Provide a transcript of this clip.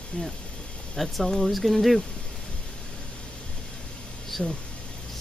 Yeah, that's all I was gonna do. So.